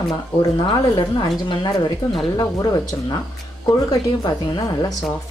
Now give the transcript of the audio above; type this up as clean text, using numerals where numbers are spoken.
நம்ம ஒரு 4லேருந்து 5 மணி நேரம் வரைக்கும் நல்லா ஊற வச்சோம்னா கொழுக்கட்டையும் பார்த்தீங்கன்னா நல்லா சாஃப்டாக.